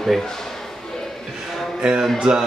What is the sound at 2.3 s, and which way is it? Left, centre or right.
Speech, right.